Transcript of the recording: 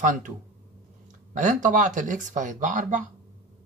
fun 2. بعدين طبعت ال x فهيطبع 4.